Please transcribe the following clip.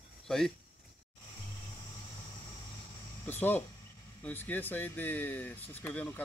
Isso aí. Pessoal, não esqueça aí de se inscrever no canal.